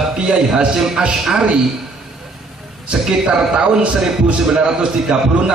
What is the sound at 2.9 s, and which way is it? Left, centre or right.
A man's voice, right.